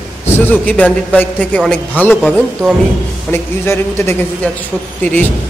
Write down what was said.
Suzuki bandit bike থেকে অনেক ভালো পাবেন। তো আমি অনেক ইউজার রিভিউতে দেখেছি যে 130।